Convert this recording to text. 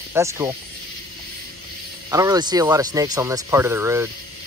That's cool. I don't really see a lot of snakes on this part of the road.